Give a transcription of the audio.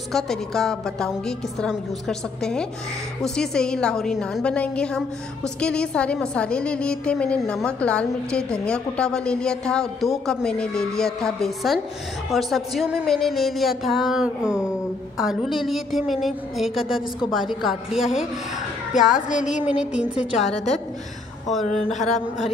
उसका तरीका बताऊंगी किस तरह हम यूज़ कर सकते हैं। उसी से ही लाहौरी नान बनाएंगे हम। उसके लिए सारे मसाले ले लिए थे मैंने, नमक, लाल मिर्चें, धनिया कुटा हुआ ले लिया था और 2 कप मैंने ले लिया था बेसन। और सब्जियों में मैंने ले लिया था आलू ले लिए थे मैंने एक अदद, इसको बारीक काट लिया है। प्याज ले लिए मैंने 3 से 4 अदद और हरी।